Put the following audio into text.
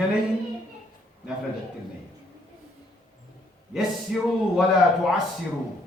Müjdeleyin, nefret ettirmeyin. Yessiru ve la tuassiru.